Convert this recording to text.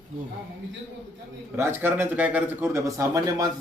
राजकारण्याचं काय करायचं करू द्या, पण सामान्य माणसं.